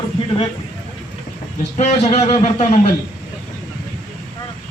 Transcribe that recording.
Feet ಬೇಕು. ಎಷ್ಟೋ ಜಗಳಗಳು ಬರ್ತಾವ ನಮ್ಮಲ್ಲಿ.